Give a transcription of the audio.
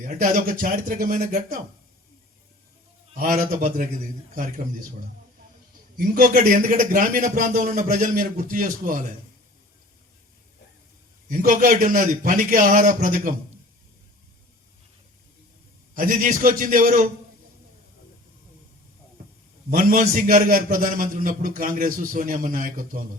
అంటే అదొక చారిత్రకమైన ఘట్టం, ఆహార భద్రత కార్యక్రమం తీసుకోవడం. ఇంకొకటి, ఎందుకంటే గ్రామీణ ప్రాంతంలో ఉన్న ప్రజలు మీరు గుర్తు చేసుకోవాలి. ఇంకొకటి ఉన్నది పనికి ఆహార పథకం. అది తీసుకొచ్చింది ఎవరు? మన్మోహన్ సింగ్ గారు ప్రధానమంత్రి ఉన్నప్పుడు కాంగ్రెస్, సోనియమ్మ నాయకత్వంలో.